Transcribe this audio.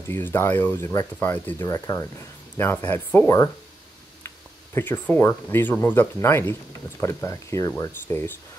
To use diodes and rectify it to direct current. Now, if I had four, picture four, these were moved up to 90. Let's put it back here where it stays.